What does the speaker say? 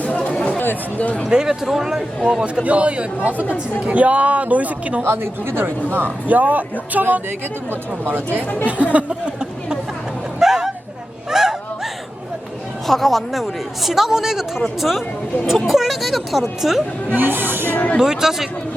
내 입에 들어올래? 와, 맛있겠다. 야, 바스크 치즈케이크. 야, 너 이 새끼 너. 아니, 두 개 들어있구나. 야, 6,000원? 왜 네 개 든 것처럼 말하지? 화가 많네 우리. 시나몬 에그 타르트? 초콜릿 에그 타르트? 이씨, 너 이 자식.